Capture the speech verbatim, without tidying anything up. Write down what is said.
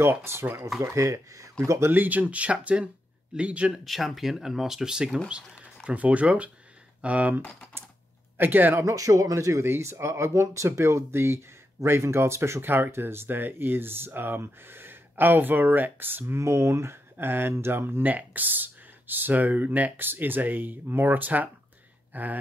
Got, right, what have we got here? We've got the Legion Captain, Legion Champion and Master of Signals from Forge World. Um, again, I'm not sure what I'm gonna do with these. I, I want to build the Raven Guard special characters. There is um, Alvarex, Morn, and um, Nex. So Nex is a Moritat, and